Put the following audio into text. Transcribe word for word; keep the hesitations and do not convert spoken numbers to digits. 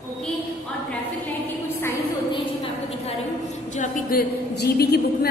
Okay, और traffic light के कुछ साइंस होते हैं जो मैं आपको दिखा रही हूँ, जो आपकी जीबी की बुक में।